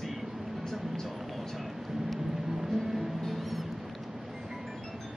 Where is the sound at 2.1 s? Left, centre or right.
Centre.